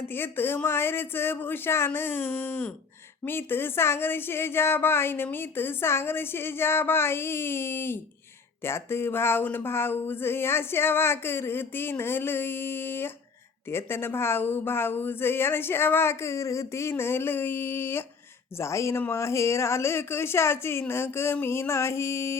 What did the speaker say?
तेत मायरच भूषण. मी तर सांगन शेजाबाईन, मी तर सांगन शेजाबाई, त्यात भाऊन भाऊ जया सेवा करतीन लई. तेतन भाऊ भाऊ जयान सेवा करतीन लई. जाईन माहेराल कशाची न कमी नाही.